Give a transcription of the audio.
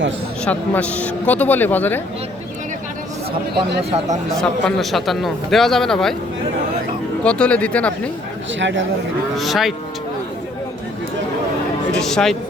7 মাস। কত বলে বাজারে? 56, 57। 56, 57। দেওয়া যাবে না ভাই? কত হলে দিতেন আপনি? 60,000। 60। এটা 60।